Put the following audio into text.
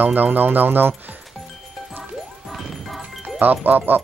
Down, down, down, down, down. Up, up, up.